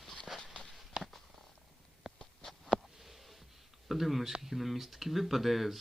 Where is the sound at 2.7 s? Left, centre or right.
Centre.